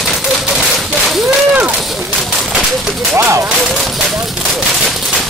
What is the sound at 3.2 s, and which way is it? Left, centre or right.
Speech, right.